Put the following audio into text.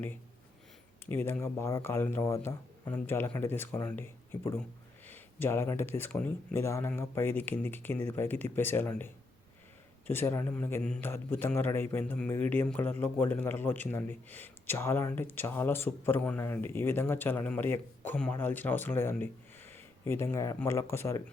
ఈ విధంగా బాగా కాలిన తర్వాత మనం జాలగంట తీసుకోవాలండి. ఇప్పుడు జాలగంట తీసుకొని నిదానంగా పైది కిందికి, కిందిది పైకి తిప్పేసేయాలండి. చూసారా అండి, మనకి ఎంత అద్భుతంగా రెడీ అయిపోయిందో. మీడియం కలర్లో గోల్డెన్ కలర్లో వచ్చిందండి. చాలా అంటే చాలా సూపర్గా ఉన్నాయండి. ఈ విధంగా చాలండి, మరి ఎక్కువ మాడాల్సిన అవసరం లేదండి. ఈ విధంగా మళ్ళొక్కసారి.